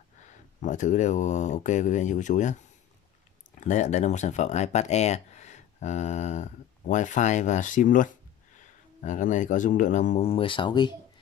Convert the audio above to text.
Mọi thứ đều ok quý vị anh chị cô chú nhé. Đấy, đây là một sản phẩm iPad Air Wi-Fi và SIM luôn. Cái này có dung lượng là 16 GB.